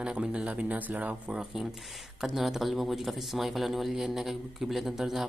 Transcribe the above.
إن الله بالناس لرءوف رحيم. قد نرى تقلب وجهك في السماء فلنولينك قبلة ترضاها.